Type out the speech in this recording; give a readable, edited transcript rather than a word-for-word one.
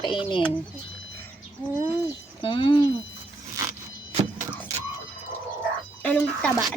Kainin. Anong taba?